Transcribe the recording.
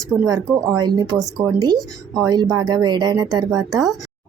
Spoon వరకు ఆయిల్ని పోసుకోండి. ఆయిల్ బాగా వేడైన తర్వాత.